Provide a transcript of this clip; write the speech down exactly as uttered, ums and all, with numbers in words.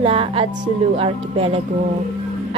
At Sulu Archipelago.